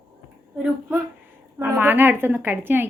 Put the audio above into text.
ഒരു ഉപ്പും. ആ മാങ്ങ അടുത്തൊന്ന് കടിച്ചു.